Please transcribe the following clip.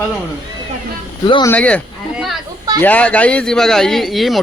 तुझं म्हणणं घे. या गाईज, ही बघा, ही.